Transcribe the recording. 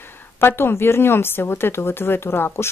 Потом вернемся вот в эту ракушку.